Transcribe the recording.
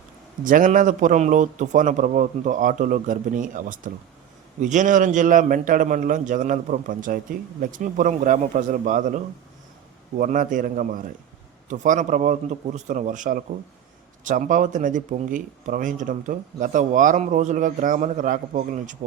జగన్నాథపురంలో తుఫాను ప్రభావంతో ఆటోలో గర్భిణీ అవస్థలు. విజయనగరం జిల్లా మెంటాడ మండలం జగన్నాథపురం పంచాయతీ లక్ష్మీపురం గ్రామ ప్రజల బాధలు వర్ణాతీరంగా మారాయి. తుఫాను ప్రభావంతో కురుస్తున్న వర్షాలకు చంపావతి నది పొంగి ప్రవహించడంతో గత వారం రోజులుగా గ్రామానికి రాకపోకలు నిలిచిపోయాయి.